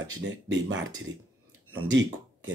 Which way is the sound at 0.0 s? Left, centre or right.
Right.